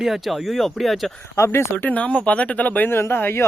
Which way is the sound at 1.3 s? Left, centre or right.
Left.